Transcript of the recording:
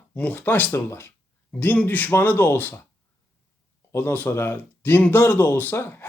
Muhtaçtırlar. Din düşmanı da olsa, ondan sonra dindar da olsa.